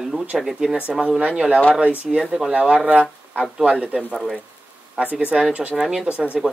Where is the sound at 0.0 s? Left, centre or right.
Centre.